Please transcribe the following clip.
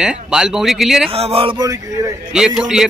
है? बाल पौरी क्लियर है? हाँ, बाल पौरी क्लियर है। ये।